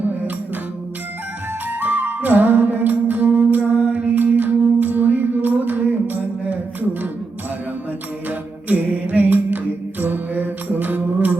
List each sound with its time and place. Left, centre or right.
1.8 s music: right
8.3 s music: right